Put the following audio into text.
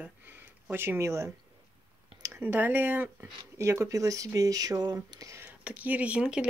Очень милая. Далее я купила себе еще такие резинки для